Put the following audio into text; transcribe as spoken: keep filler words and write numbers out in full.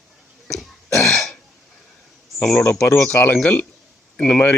நம்மளோட பருவ காலங்கள் இந்த மாதிரி.